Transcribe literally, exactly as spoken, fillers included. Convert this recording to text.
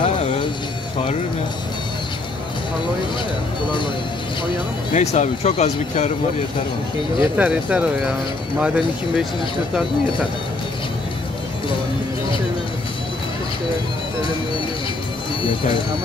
Ha, evet, çağırırım ya. Tarla oyun var ya, dolarla oyun. Oynayalım mı? Neyse abi, çok az bir karım var, yeter bana. Yeter yeter o ya. Madem iki bin beş yüzü kurtardın yeter. Çok seven, sevilen bir oyun değil. Yeter.